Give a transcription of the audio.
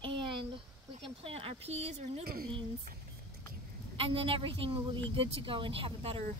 And we can plant our peas or noodle beans, and then everything will be good to go and have a better